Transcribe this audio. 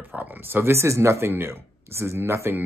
Problems. So this is nothing new. This is nothing.